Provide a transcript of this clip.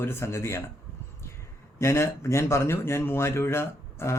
ഒരു സംഗതിയാണ്. ഞാൻ പറഞ്ഞു, ഞാൻ മൂവാറ്റുപുഴ.